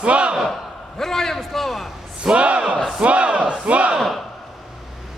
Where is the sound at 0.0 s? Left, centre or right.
Right.